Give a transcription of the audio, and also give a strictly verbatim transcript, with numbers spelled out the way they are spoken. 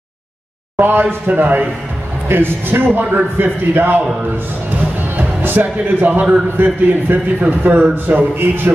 Prize tonight is two hundred fifty dollars. Second is a hundred fifty and fifty for third, so each of